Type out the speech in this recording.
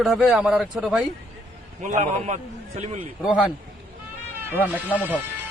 উঠাবে আমার আরেক ছোট ভাই মোল্লা মোহাম্মদ সলিমুল্লি। রোহান। রোহান, একটা নাম উঠাও।